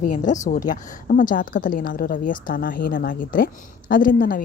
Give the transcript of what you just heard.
ಅಂದರೆ ಸೂರ್ಯ. ನಮ್ಮ ಜಾತಕದಲ್ಲಿ ಏನಾದರೂ ರವಿಯ ಸ್ಥಾನ ಹೀನನಾಗಿದ್ದರೆ ಅದರಿಂದ ನಾವು.